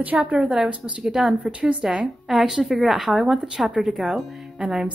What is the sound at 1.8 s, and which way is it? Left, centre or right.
A woman's voice, centre.